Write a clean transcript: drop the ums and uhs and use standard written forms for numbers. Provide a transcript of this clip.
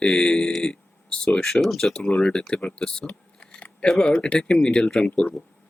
এই 600, যা তোমরা অলরেডি দেখতে পারতেছো। এবার এটাকে মিডল টার্ম করব।